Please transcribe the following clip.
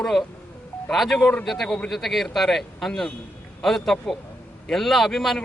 ಅವರು ರಾಜುಗೌಡರ ಜೊತೆಗೆ ಒಬ್ಬರ ಜೊತೆಗೆ ಇರ್ತಾರೆ ಅನ್ನೋದು ಅದು ತಪ್ಪು. ಎಲ್ಲ ಅಭಿಮಾನಿಗಳು.